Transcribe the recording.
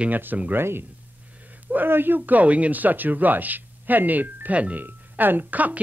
At some grain. Where are you going in such a rush, Henny Penny, and Cocky?